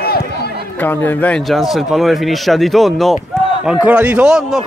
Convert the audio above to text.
Cambia in Vengeance, il pallone finisce a Di Tonno, ancora Di Tonno.